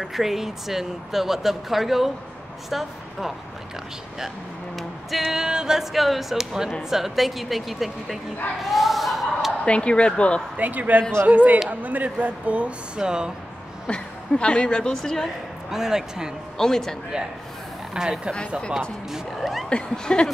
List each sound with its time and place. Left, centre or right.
0.0 s speech: centre
4.7 s music: centre
5.4 s speech: centre
8.6 s a sound: centre
9.7 s speech: left
10.6 s a man's voice: right; by 13.3 s centre
13.8 s a woman's voice: centre
15.7 s speech: centre
16.5 s a woman's voice: centre
17.9 s speech: centre
19.1 s speech: centre
19.7 s a woman's voice: centre